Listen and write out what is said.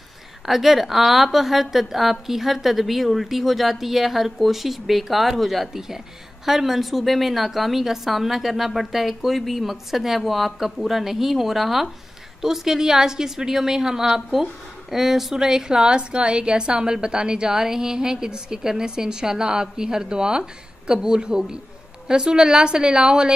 अगर आपकी हर तदबीर उल्टी हो जाती है, हर कोशिश बेकार हो जाती है, हर मंसूबे में नाकामी का सामना करना पड़ता है, कोई भी मकसद है वो आपका पूरा नहीं हो रहा, तो उसके लिए आज की इस वीडियो में हम आपको सूरह इखलास का एक ऐसा अमल बताने जा रहे हैं कि जिसके करने से इंशाअल्लाह आपकी हर दुआ कबूल होगी। रसूल अल्लाह सल्लल्लाहु अलैहि।